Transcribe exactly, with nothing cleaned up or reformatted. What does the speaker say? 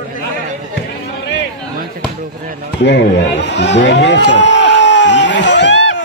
वाह वाह, बढ़िया शॉट, नाइस।